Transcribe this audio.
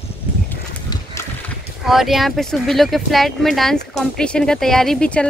और यहाँ पे सभी लोग के फ्लैट में डांस कंपटीशन का तैयारी भी चल।